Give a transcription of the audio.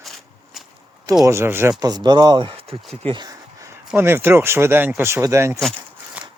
Тоже вже позбирали. Тут тільки вони втрьох швиденько-швиденько.